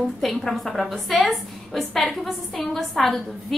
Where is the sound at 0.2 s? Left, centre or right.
Centre.